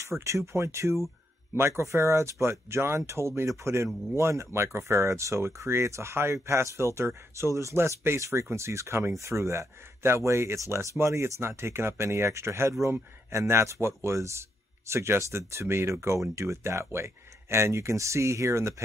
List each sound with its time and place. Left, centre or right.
0.2 s speech: right